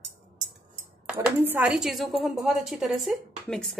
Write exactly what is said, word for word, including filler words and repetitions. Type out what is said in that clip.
और इन सारी चीज़ों को हम बहुत अच्छी तरह से मिक्स कर।